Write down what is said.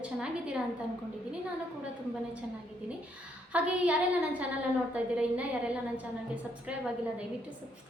ಚೆನ್ನಾಗಿದ್ದೀರಾ ಅಂತ ಅಂದ್ಕೊಂಡಿದ್ದೀನಿ. ನಾನು ಕೂಡ ತುಂಬಾ ಚೆನ್ನಾಗಿದ್ದೀನಿ. ಹಾಗೆ ಯಾರೆಲ್ಲ ನನ್ನ ಚಾನಲ್ನ ನೋಡ್ತಾ ಇದ್ದೀರಾ, ಇನ್ನೂ ಯಾರೆಲ್ಲ ನನ್ನ ಚಾನಲ್ಗೆ ಸಬ್ಸ್ಕ್ರೈಬ್ ಆಗಿಲ್ಲ, ದಯವಿಟ್ಟು ಸಬ್ಸ್ಕ್ರೈಬ್.